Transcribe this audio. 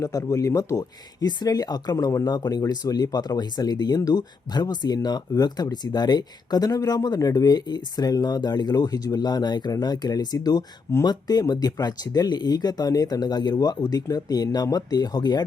ತರುವಲ್ಲಿ ಮತ್ತು ಇಸ್ರೇಲಿ ಆಕ್ರಮಣವನ್ನು ಕೊನೆಗೊಳಿಸುವಲ್ಲಿ ಪಾತ್ರವಹಿಸಲಿದೆ ಎಂದು ಭರವಸೆಯನ್ನ ವ್ಯಕ್ತಪಡಿಸಿದ್ದಾರೆ. ಕದನ ವಿರಾಮದ ನಡುವೆ ಇಸ್ರೇಲ್ನ ದಾಳಿಗಳು ಹಿಜ್ಬುಲ್ಲಾ ನಾಯಕರನ್ನ ಕೆರಳಿಸಿದ್ದು, ಮತ್ತೆ ಮಧ್ಯಪ್ರಾಚ್ಯದಲ್ಲಿ ಈಗ ತಾನೇ ತಣ್ಣಗಾಗಿರುವ ಉದ್ವಿಗ್ನತೆಯನ್ನ ಮತ್ತೆ ಹೊಗೆಯಾಡ.